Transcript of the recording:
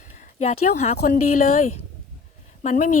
อย่าเที่ยวหาคนดีเลย มันไม่มี